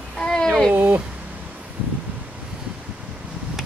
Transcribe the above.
Ei! Joo.